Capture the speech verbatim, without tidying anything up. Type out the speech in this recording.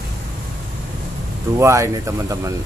Dua ini teman-teman.